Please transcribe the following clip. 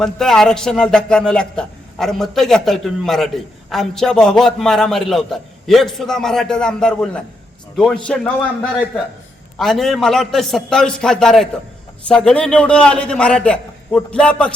म्हणताय आरक्षणाला धक्का न लागता. अरे मतं घेताय तुम्ही मराठी, आमच्या भावात मारामारी लावताय. एक सुद्धा मराठ्याचा आमदार बोलणार. 209 आमदार आहेत आणि मला वाटतं 27 खासदार आहेत. सगळे निवडून आले ते मराठ्या. कुठल्या पक्ष.